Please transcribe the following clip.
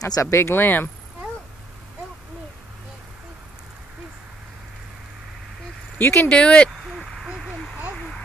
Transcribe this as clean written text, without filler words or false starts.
That's a big limb. Help me, Nancy. You can do it. Too big and heavy.